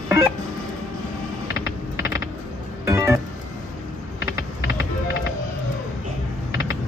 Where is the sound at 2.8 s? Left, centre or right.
Centre.